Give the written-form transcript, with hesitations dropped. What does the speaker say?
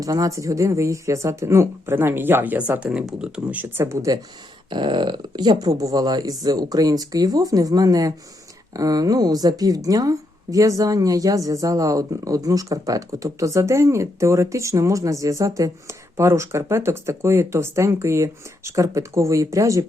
12 годин ви їх в'язати, ну, принаймні я в'язати не буду, тому що це буде. Я пробувала із української вовни, в мене ну, за півдня в'язання я зв'язала одну шкарпетку. Тобто за день теоретично можна зв'язати пару шкарпеток з такої товстенької шкарпеткової пряжі.